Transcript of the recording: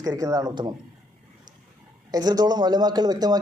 നിസ്കരിക്കുന്നതാണ് ഉത്തമം. എത്രത്തോളം ഉലമാക്കൾ വ്യക്തമാക്കി.